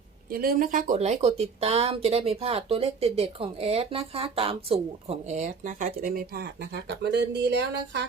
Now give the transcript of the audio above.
อย่าลืมนะคะ กดไลค์กดติดตามจะได้ไม่พลาดตัวเลขเด็ดๆของแอดนะคะ ตามสูตรของแอดนะคะ จะได้ไม่พลาดนะคะ กลับมาเดินดีแล้วนะคะ